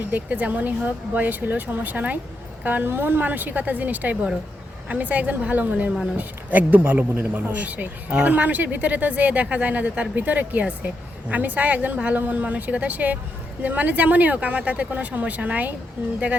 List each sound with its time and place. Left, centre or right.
0.1 s speech: right